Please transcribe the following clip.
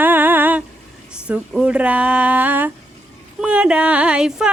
สุขอุรา เมื่อได้ฟั